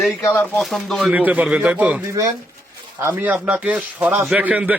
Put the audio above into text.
এই কালার পছন্দ হইব নিতে পারবেন, তাই তো? দিবেন, আমি আপনাকে সরাসরি দেখেন।